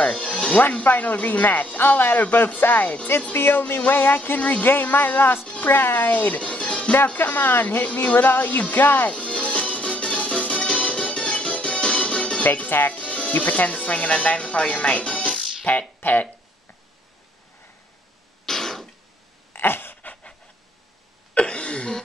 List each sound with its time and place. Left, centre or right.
0.0 s speech: left
7.2 s speech: left
7.8 s speech: left
9.1 s music: left
12.4 s speech: left
12.9 s music: left
13.3 s speech: left
18.4 s throat clearing: centre
19.5 s a sound: left
21.4 s a sound: left